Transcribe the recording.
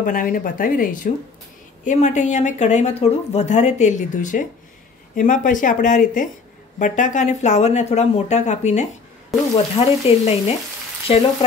બનાવીને બતાવી રહી છું. એ માટે અહીંયા મેં કઢાઈમાં થોડું વધારે તેલ લીધું છે. એમાં પછી આપણે આ રીતે બટાકા અને ફ્લાવરને થોડા મોટા કાપીને થોડું વધારે તેલ લઈને શેલો ફ્રાય.